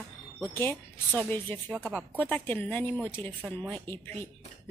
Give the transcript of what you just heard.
Ok, sa w bezwen fè, w kapab kontakte m nan nimewo telefòn mwen epi.